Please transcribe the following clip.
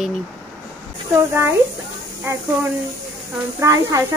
তো গাইস এখন প্রায় 7:30।